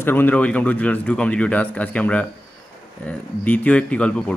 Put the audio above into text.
নমস্কার বন্ধুরা, welcome to jewellers do competitive task. আজকে আমরা দ্বিতীয় একটি গল্প পড়ব।